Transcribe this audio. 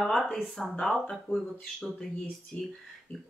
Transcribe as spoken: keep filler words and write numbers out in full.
И сандал такой вот что-то есть, и, и